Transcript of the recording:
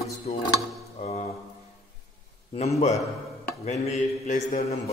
To number, when we place the number.